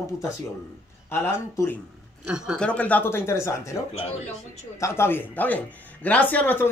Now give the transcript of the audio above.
Computación, Alan Turing. Creo que el dato está interesante, ¿no? Claro. Chulo, muy chulo. Está bien, está bien. Gracias a nuestro